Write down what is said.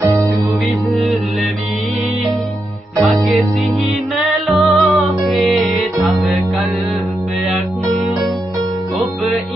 සිතුවිල්ල වී මගේ සිහින ලෝකේ තව කල්පයක් ඔබ.